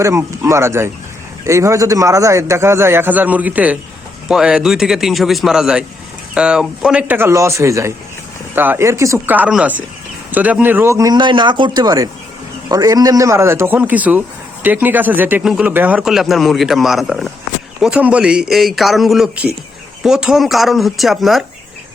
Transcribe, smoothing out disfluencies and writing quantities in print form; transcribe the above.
মারা যায়। এইভাবে যদি মারা যায়, দেখা যায় 1000 মুরগিতে 200 থেকে 300 পিস মারা যায়, অনেক টাকা লস হয়ে যায়। তা এর কিছু কারণ আছে। যদি আপনি রোগ নির্ণয় না করতে পারেন, এমনি এমনি মারা যায়, তখন কিছু টেকনিক আছে, যে টেকনিকগুলো ব্যবহার করলে আপনার মুরগিটা মারা যাবে না। প্রথম বলি এই কারণগুলো কি। প্রথম কারণ হচ্ছে আপনার